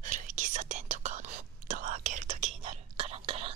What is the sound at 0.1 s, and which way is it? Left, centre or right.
Whispering, right.